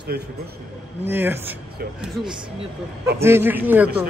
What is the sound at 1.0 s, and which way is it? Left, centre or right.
A woman's voice, centre.